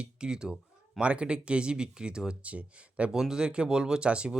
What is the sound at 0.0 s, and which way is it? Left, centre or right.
Speech, centre.